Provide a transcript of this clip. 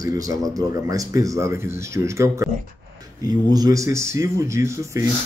Ele usava a droga mais pesada que existe hoje, que é o crack. E o uso excessivo disso fez